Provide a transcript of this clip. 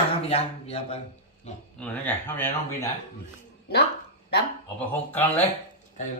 ห้ามยางยางไปเนาะ นั่นไงห้ามยายน้องบินนะ เนาะดำ เอาไปโครงการเลย ไกล